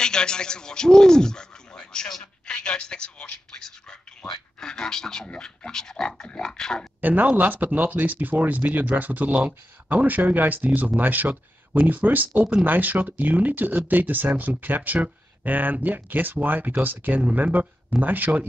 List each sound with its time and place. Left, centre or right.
0.0 s a woman's voice: centre
4.6 s speech: centre
5.3 s a woman's voice: left
5.7 s speech: centre
7.0 s speech: right